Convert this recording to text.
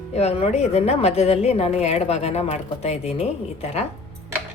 ಇವಾಗ ನೋಡಿ, ಇದನ್ನು ಮಧ್ಯದಲ್ಲಿ ನಾನು ಎರಡು ಭಾಗನ ಮಾಡ್ಕೋತಾ ಇದ್ದೀನಿ ಈ ಥರ.